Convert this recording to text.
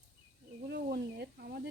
ওগুলো অন্যের, আমাদের।